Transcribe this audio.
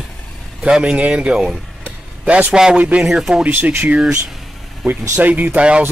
Coming and going. That's why we've been here 46 years. We can save you thousands.